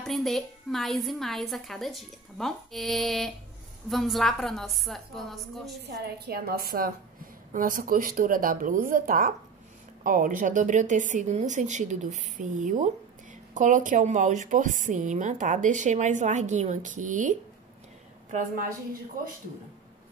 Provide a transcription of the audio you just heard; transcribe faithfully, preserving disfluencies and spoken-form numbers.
Aprender mais e mais a cada dia, tá bom? É, vamos lá para nossa, para nosso corte. Iniciar aqui a nossa, a nossa costura da blusa, tá? Olha, já dobrei o tecido no sentido do fio, coloquei o molde por cima, tá? Deixei mais larguinho aqui para as margens de costura.